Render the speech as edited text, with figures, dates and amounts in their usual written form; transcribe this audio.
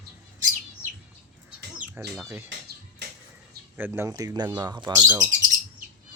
Ang laki. Gandang tignan, mga kapagaw.